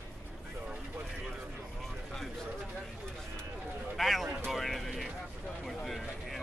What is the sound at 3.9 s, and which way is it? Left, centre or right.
Speech, centre.